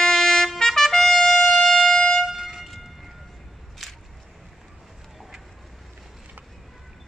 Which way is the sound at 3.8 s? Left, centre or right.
Centre.